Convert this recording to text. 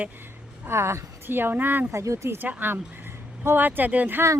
เที่ยวนานค่ะอยู่ที่ชะอำเพราะว่าจะเดินทาง